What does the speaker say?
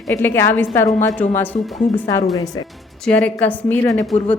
એટલે કે આ વિસ્તારોમાં ચોમાસું ખૂબ સારું રહેશે. જ્યારે કાશ્મીર અને પૂર્વ